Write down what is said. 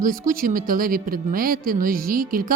Блискучі металеві предмети, ножі, кілька.